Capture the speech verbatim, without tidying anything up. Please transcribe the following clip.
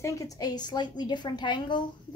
I think it's a slightly different angle.